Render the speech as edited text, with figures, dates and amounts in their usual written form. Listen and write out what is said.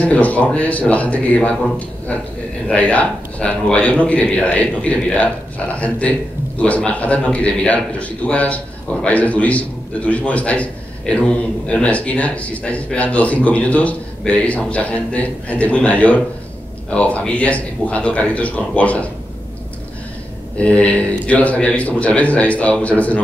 Que los homeless o la gente que va con... O sea, en realidad, o sea, Nueva York no quiere mirar ahí, no quiere mirar. O sea, la gente, tú vas a Manhattan, no quiere mirar, pero si tú vas, os vais de turismo, estáis en una esquina, si estáis esperando 5 minutos, veréis a mucha gente, gente muy mayor o familias empujando carritos con bolsas. Yo las había visto muchas veces, había estado muchas veces en